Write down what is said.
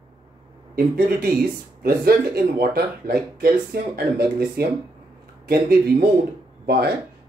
Impurities present in water like calcium and magnesium can be removed by